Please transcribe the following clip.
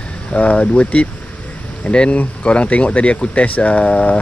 Dua tip. And then korang tengok tadi aku test.